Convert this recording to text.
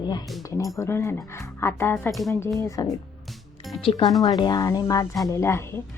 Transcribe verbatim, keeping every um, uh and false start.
आहे, जेणेकरून आहे ना आतासाठी म्हणजे सगळे चिकन वड्या आणि मांस झालेलं आहे.